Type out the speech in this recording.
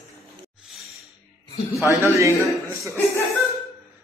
Final yeng.